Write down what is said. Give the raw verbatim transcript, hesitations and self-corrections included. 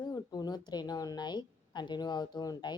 టూనో త్రీనో ఉన్నాయి, కంటిన్యూ అవుతూ ఉంటాయి.